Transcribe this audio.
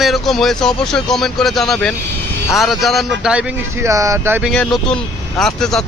এরকম হয়েছে অবশ্যই কমেন্ট করে জানাবেন। আর যারা ড্রাইভিংয়ে নতুন আসতে চাচ্ছেন।